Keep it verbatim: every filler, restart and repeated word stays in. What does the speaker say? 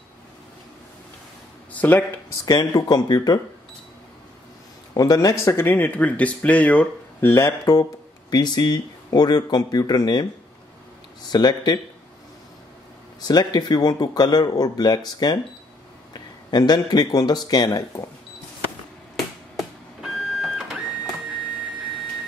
Select Scan to Computer. On the next screen, it will display your laptop, P C or your computer name. Select it. Select if you want to color or black scan, and then click on the scan icon.